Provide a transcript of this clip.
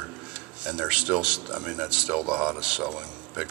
And they're still, I mean, that's still the hottest selling pickup.